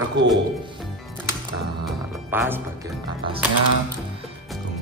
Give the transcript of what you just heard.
Kita lepas bagian atasnya.